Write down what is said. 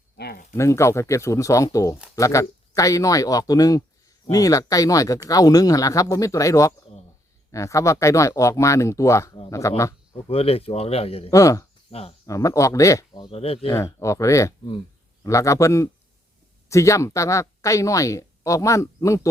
19 กับ 70 สองตัว แล้วก็ไก่น้อยออกตัวหนึ่ง นี่แหละไก่น้อยกับ 91 หั่นล่ะครับ บ่มีตัวใดดอก ครับว่าไก่น้อยออกมาหนึ่งตัวนะครับเนาะ เผลอๆ เลขสิออกแล้วอยู่นี่ เออ มันออกเด้ ออกตัวเลข เออ ออกเลยเด้ แล้วก็เพิ่นสิย้ำแต่ว่าไก่น้อยออกมาหนึ่งตั